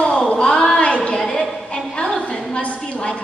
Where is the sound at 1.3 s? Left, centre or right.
Left.